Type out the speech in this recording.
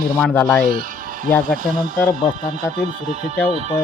निर्माण झाला आहे. या घटनेनंतर बसस्थानकातील सुरक्षेच्या.